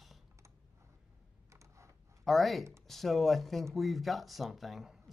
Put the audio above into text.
All right, so I think we've got something.